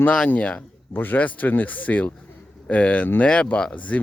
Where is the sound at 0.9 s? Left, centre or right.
Left.